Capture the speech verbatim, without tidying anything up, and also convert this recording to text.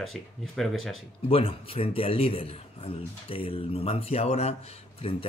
Así. Y espero que sea así. Bueno, frente al líder, ante el Numancia ahora, frente